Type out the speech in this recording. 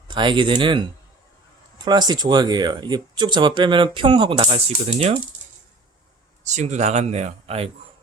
닿게 되는 플라스틱 조각이에요. 이게 쭉 잡아 빼면 평 하고 나갈 수 있거든요. 지금도 나갔네요. 아이고.